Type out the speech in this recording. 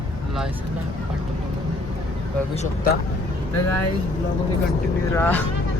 Licence पाठवलं, बघू शकता. तर काय, ब्लॉगमध्ये कंटिन्यू राहा.